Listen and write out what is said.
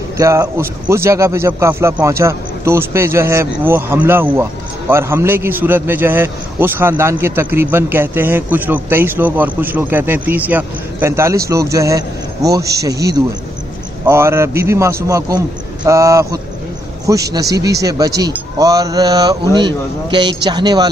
क्या उस जगह पे जब काफ़िला पहुंचा तो उस पर जो है वो हमला हुआ और हमले की सूरत में जो है उस ख़ानदान के तकरीबन कहते हैं कुछ लोग 23 लोग और कुछ लोग कहते हैं 30 या 45 लोग जो है वो शहीद हुए। और बीबी मासूमा कुम खुश नसीबी से बची और उन्हीं के एक चाहने वाले।